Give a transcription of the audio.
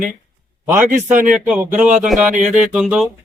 పాకిస్తాన్ యొక్క ఉగ్రవాదం కానీ ఏదైతే ఉందో.